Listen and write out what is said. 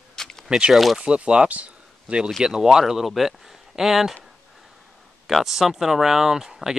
Made sure I wore flip-flops. Was able to get in the water a little bit and got something around, I